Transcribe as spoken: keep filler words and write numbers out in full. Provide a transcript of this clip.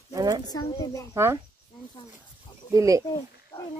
Ana? Lansang te. Ha? Lansang. Dili. Te, te.